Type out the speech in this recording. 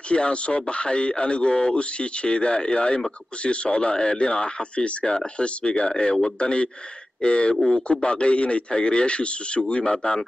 Kii aan soo baxay anigoo usii jeeda ilaa imika kusii socda ee dhinaca xafiiska xisbiga ee Wadani ee uu ku baaqay inay taageerayaashiisu isugu yimaadaan.